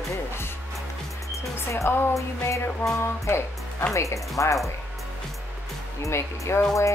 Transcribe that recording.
Dish. So people say, oh, you made it wrong. Hey, I'm making it my way. You make it your way.